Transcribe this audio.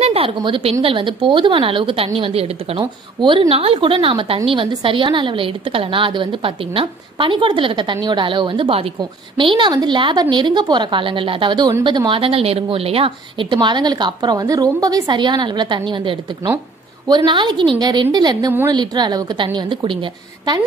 பிரெக்னெண்டா இருக்கும்போது பெண்கள் வந்து போதுமான அளவுக்கு தண்ணி வந்து எடுத்துக்கணும். ஒரு நாள் கூட நாம தண்ணி வந்து சரியான அளவுல எடுத்துக்கலனா அது வந்து பாத்தீங்கன்னா பனிக்குடத்துல இருக்க தண்ணியோட அளவு வந்து பாதிக்கும். மெயினா வந்து லேபர் நெருங்க போற காலங்கள்ல, அதாவது 9 மாதங்கள் நெருங்கும் இல்லையா, 8 மாதங்களுக்கு அப்புறம் வந்து ரொம்பவே சரியான அளவுல தண்ணி வந்து எடுத்துக்கணும். ஒரு நாளைக்கு நீங்க 2ல இருந்து 3 லிட்டர் அளவுக்கு தண்ணி வந்து குடிங்க. தண்ணி.